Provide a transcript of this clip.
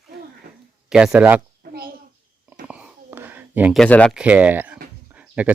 แกะสลัก อย่างแกะสลักแข แล้วก็